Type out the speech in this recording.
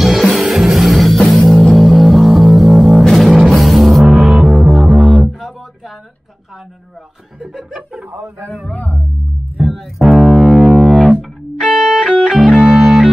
How about Canon Rock? Oh, Canon Rock. Yeah, like.